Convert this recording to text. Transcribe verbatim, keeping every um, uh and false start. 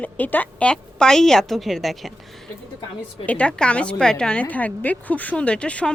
এটা এক পাই এত ঘের দেখেন। এটা কামিজ প্যাটার্নে থাকবে, খুব সুন্দর। এটা।